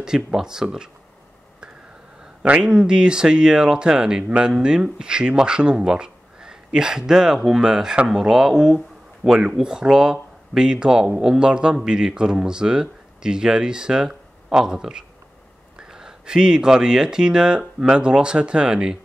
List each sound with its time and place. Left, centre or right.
0.0 s speech: centre
2.4 s speech: right